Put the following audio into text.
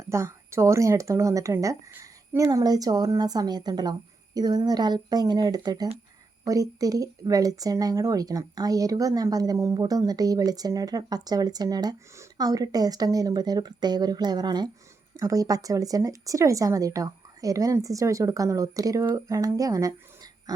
ഇതാ ചോറ് ഞാൻ എടുത്തുകൊണ്ട് വന്നിട്ടുണ്ട്. ഇനി നമ്മൾ ചോറിനുന്ന സമയത്തുണ്ടല്ലോ, ഇതിൽ നിന്ന് ഒരല്പം ഇങ്ങനെ എടുത്തിട്ട് ഒരിത്തിരി വെളിച്ചെണ്ണ കൂടെ ഒഴിക്കണം. ആ എരിവ് ഞാൻ പറഞ്ഞില്ലേ, മുമ്പോട്ട് നിന്നിട്ട് ഈ വെളിച്ചെണ്ണയുടെ പച്ച വെളിച്ചെണ്ണയുടെ ആ ഒരു ടേസ്റ്റ് അങ്ങ് ചെല്ലുമ്പോഴത്തേക്കും ഒരു പ്രത്യേക ഒരു ഫ്ലേവറാണ്. അപ്പോൾ ഈ പച്ച വെളിച്ചെണ്ണ ഇച്ചിരി ഒഴിച്ചാൽ മതി കേട്ടോ, എരിവിനനുസരിച്ച് ഒഴിച്ച് കൊടുക്കാന്നുള്ളൂ. ഒത്തിരി എരിവ് വേണമെങ്കിൽ അങ്ങനെ.